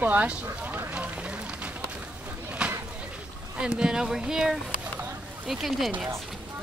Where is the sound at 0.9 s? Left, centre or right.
Right.